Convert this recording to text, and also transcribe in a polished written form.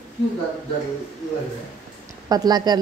क्यों डर लग रहा है? पतला कर।